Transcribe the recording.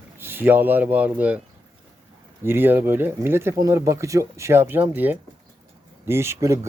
Siyahlar vardı. İri yarı böyle. Millet hep onları bakıcı şey yapacağım diye değişik böyle.